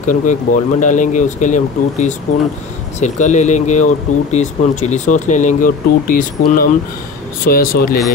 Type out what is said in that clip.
Chicken को एक bowl में डालेंगे। उसके लिए हम 2 टीस्पून सिरका ले लेंगे और 2 teaspoon chilli sauce ले लेंगे और 2 टीस्पून हम सोया सॉस ले लेंगे।